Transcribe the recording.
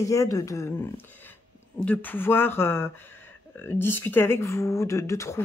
De pouvoir discuter avec vous, de trouver.